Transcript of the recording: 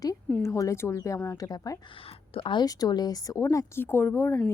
হলে চলবে এমন একটা ব্যাপার। তো আয়ুষ চলে এসেছে, ও না কী করবে ওরা।